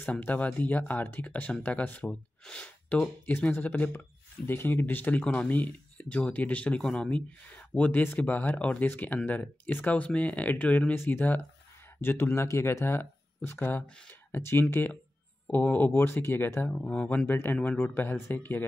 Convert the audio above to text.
समतावादी या आर्थिक अक्षमता का स्रोत। तो इसमें सबसे पहले देखेंगे कि डिजिटल इकोनॉमी जो होती है, डिजिटल इकोनॉमी वो देश के बाहर और देश के अंदर, इसका उसमें एडिटोरियल में सीधा जो तुलना किया गया था उसका चीन के ओबोर से किया गया था, one belt and one road पहल से किया गया।